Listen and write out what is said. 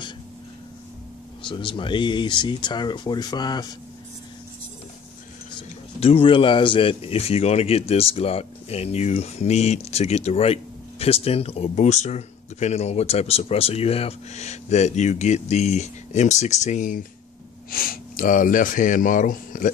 So this is my AAC Tyrant 45. Do realize that if you're going to get this Glock and you need to get the right piston or booster, depending on what type of suppressor you have, that you get the M16 left-hand model,